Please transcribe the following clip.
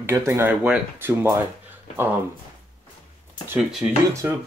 Good thing I went to my to YouTube.